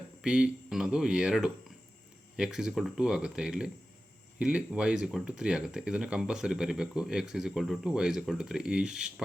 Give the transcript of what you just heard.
P ಅನ್ನೋದು ಎರಡು, x is equal to 2 ಆಗುತ್ತೆ ಇಲ್ಲಿ. ಇಲ್ಲಿ y is equal to 3 ಆಗುತ್ತೆ. ಇದನ್ನು ಕಂಪಲ್ಸರಿ ಬರೀಬೇಕು. X is equal to 2, y is equal to 3. ಈ.